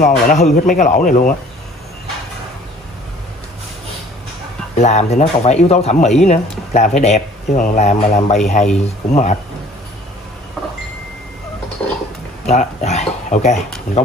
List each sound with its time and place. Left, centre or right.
0.0 s speech: left
4.7 s speech: centre
11.8 s a sound: centre
12.4 s speech: centre